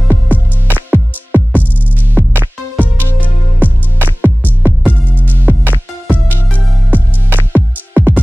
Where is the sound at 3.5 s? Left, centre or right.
Right.